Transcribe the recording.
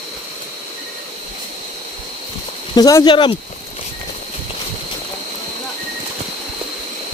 Nasaan si Aram?